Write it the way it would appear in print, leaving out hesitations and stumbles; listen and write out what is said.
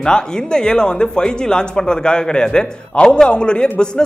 இந்த ஏலம் வந்து 5G launch பண்றதுக்காக கிடையாது. அவங்க அவங்களுடைய பிசினஸ்.